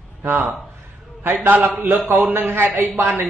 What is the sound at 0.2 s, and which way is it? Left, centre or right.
A man's voice, right.